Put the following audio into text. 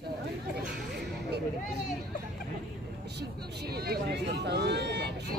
She didn't realize her phone. She